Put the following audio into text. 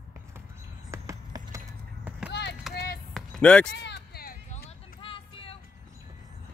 Good, Chris. Next. Stay up there. Don't let them pass you.